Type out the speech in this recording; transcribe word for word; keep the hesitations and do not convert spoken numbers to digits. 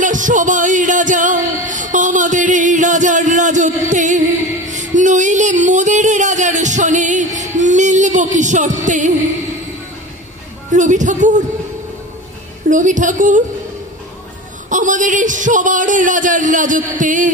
সবাই রাজা আমাদের এই রাজার রাজত্বে, নইলে মোদের রাজার সনে মিলব কি শর্তে। রবি ঠাকুর, রবি ঠাকুর, আমাদের এই সবার রাজার রাজত্বে।